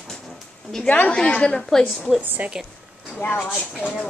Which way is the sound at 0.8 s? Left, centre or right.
Left.